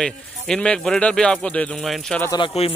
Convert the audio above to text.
इनमें एक ब्रीडर भी आपको दे दूंगा इंशाअल्लाह ताला। कोई।